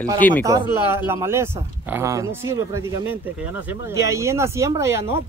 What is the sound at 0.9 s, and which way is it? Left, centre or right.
Speech, centre.